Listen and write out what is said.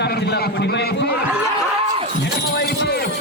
జిల్లా కుడివైపు, ఎడమవైపు.